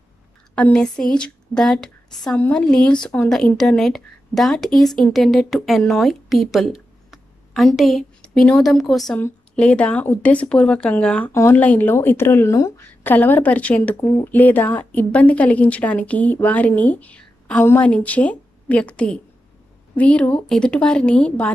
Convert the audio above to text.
A message that someone leaves on the internet that is intended to annoy people. అంటే వినోదం కోసం లేదా ఉద్దేశపూర్వకంగా ఆన్లైన్లో ఇతరులను కలవరపరిచేందుకు లేదా ఇబ్బంది కలిగించడానికి వారిని అవమానించే వ్యక్తి. వీరు ఎదుటివారిని.